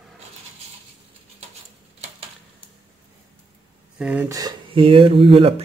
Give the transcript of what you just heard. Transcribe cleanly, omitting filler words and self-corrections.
And here we will